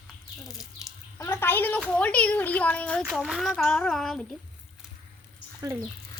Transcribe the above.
ഉണ്ടല്ലേ? നമ്മുടെ കയ്യിലൊന്ന് ഹോൾഡ് ചെയ്ത് പിടിക്കുവാണെങ്കിൽ നിങ്ങൾ ചുമന്ന കളർ കാണാൻ പറ്റും. ഉണ്ടല്ലേ?